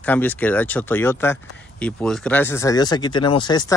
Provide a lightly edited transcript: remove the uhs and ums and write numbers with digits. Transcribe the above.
Cambios que ha hecho Toyota. Y pues gracias a Dios aquí tenemos esta.